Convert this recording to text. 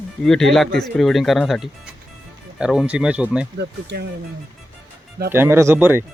वीट ही लागतेच pre wedding करण्यासाठी, कारण उंची मॅच होत नाही. कॅमेरा जबर आहे.